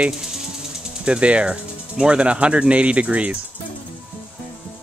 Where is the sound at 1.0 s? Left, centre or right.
Right.